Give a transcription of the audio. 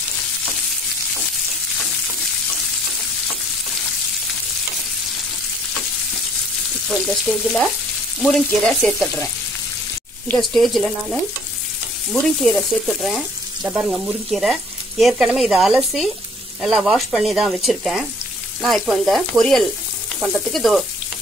இப்போ இந்த ஸ்டேஜில் முருங்கீரை சேர்த்துடுறேன். இந்த ஸ்டேஜில் நான் முருங்கீரை சேர்த்துடுறேன். இந்த பாருங்க, முருங்கீரை ஏற்கனவே இதை அலசி நல்லா வாஷ் பண்ணி தான் வச்சுருக்கேன். நான் இப்போ இந்த பொரியல் பண்ணுறதுக்கு இதோ.